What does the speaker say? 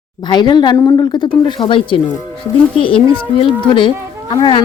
Viral Ranu মণ্ডলকে তো তোমরা সবাই চেনো। সেদিনকে NH 12 ধরে আমরা।